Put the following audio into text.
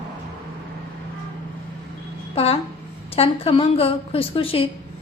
पहा, छान खमंग खुसखुशीत.